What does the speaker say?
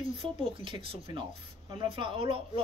Even football can kick something off. I'm like, a lot.